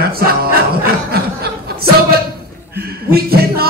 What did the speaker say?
That's all. So, but we cannot.